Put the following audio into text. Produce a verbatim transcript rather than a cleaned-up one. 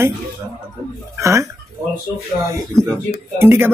Ha? Hindi ka ba?